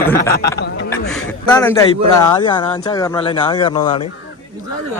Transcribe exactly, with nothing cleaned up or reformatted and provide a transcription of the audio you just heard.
അതാണ് എന്റെ അഭിപ്രായം. ആദ്യം അനാൻച കയറണോ അല്ലെ ഞാൻ കയറണോന്നാണ്.